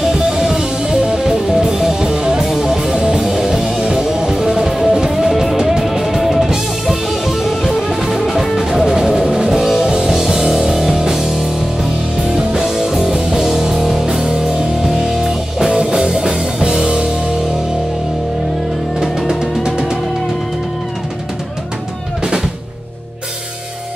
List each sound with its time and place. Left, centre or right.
0.0 s music: centre
9.8 s music: centre
15.8 s music: centre
19.2 s music: centre